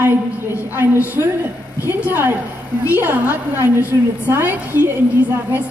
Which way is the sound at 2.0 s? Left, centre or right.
Right.